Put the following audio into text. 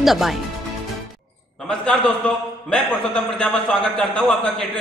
दबाएं। नमस्कार दोस्तों, मैं पुरुषोत्तम प्रजापत स्वागत करता हूं आपका K2।